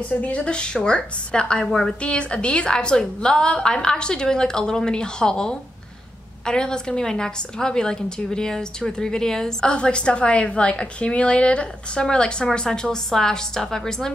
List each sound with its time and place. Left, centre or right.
0.1 s a woman's voice: left; by 14.1 s centre